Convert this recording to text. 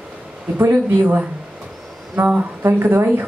И полюбила, но только двоих.